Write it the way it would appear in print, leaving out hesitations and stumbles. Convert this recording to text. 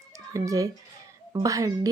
म्हणजे भांडी.